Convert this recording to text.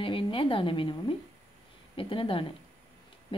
වෙන්නේ නෑ, ධන වෙනවා මේ. මෙතන ධන.